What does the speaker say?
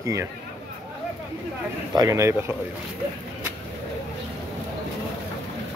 Tá vendo aí, pessoal? Aí, ó.